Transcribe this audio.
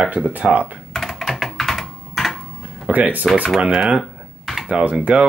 Back to the top. Okay, so let's run that. 1000 go.